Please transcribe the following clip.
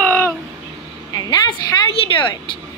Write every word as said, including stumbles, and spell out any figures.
And that's how you do it.